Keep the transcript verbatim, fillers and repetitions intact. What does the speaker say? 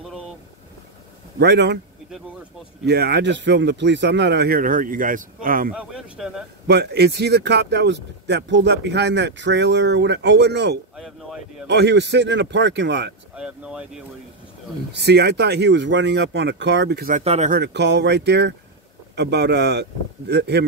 Little. Right on. We did what we were supposed to do. Yeah, I just filmed the police. I'm not out here to hurt you guys. Cool. Um, uh, we understand that. But is he the cop that was that pulled up behind that trailer or whatever? Oh, no. I have no idea. Oh, he was sitting in a parking lot. I have no idea what he was just doing. See, I thought he was running up on a car because I thought I heard a call right there about uh him.